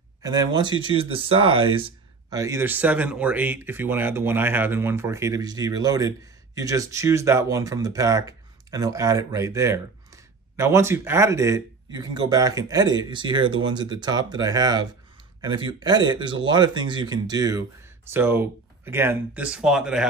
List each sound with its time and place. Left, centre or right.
0.2 s speech: centre